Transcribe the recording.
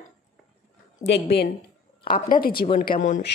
দেখবেন আপনাদের জীবন কেমন।